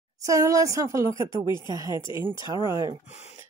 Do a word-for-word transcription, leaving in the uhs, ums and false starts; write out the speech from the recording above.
So let's have a look at the week ahead in tarot.